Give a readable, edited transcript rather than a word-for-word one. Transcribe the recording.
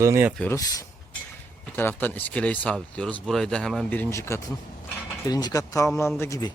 Yapıyoruz. Bir taraftan iskeleyi sabitliyoruz. Burayı da hemen birinci kat tamamlandı gibi.